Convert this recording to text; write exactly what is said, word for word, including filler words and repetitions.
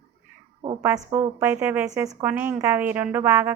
పసుపు, ఉప్పు అయితే వేసేసుకొని ఇంకా అవి రెండు బాగా.